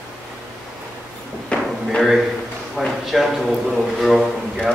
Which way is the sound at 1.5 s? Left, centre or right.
Left.